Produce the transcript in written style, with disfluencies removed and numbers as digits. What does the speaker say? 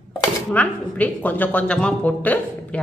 நம்ம இப்படி கொஞ்சம் கொஞ்சமாக போட்டு இப்படி.